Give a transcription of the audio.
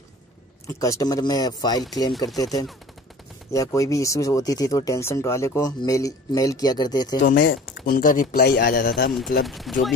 Customer में file claim करते थे या कोई भी इशूज़ होती थी तो टेंसेंट वाले को मेल किया करते थे, तो हमें उनका रिप्लाई आ जाता था। मतलब जो भी।